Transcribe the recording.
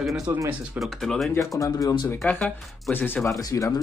En estos meses, pero que te lo den ya con Android 11 de caja, pues ese va a recibir Android.